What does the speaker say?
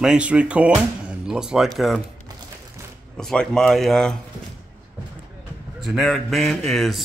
Main Street Coin, and looks like my generic bin is